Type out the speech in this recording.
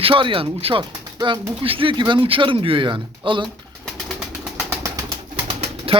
Uçar yani, uçar. Bu kuş diyor ki ben uçarım diyor yani. Alın.